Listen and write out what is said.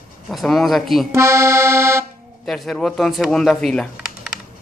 Pasamos aquí. Tercer botón, segunda fila.